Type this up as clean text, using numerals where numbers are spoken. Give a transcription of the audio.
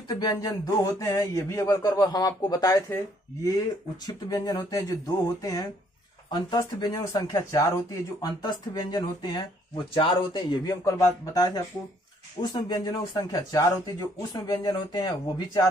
व्यंजन दो होते हैं, ये भी एक बार हम आपको बताए थे। ये उत्क्षिप्त व्यंजन होते हैं जो दो होते हैं। अंतस्थ व्यंजनों की संख्या चार होती है, जो अंतस्थ व्यंजन होते हैं वो चार होते हैं, ये भी हम कल बात बताए थे आपको। उष्म व्यंजनों की संख्या चार होती है, जो उष्म व्यंजन होते हैं वो भी चार।